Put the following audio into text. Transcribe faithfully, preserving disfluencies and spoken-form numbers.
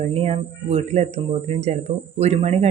ഇനി ഞാൻ വീട്ടിലെത്തുമ്പോഴത്തേനും ചിലപ്പോൾ ഒരു മണി.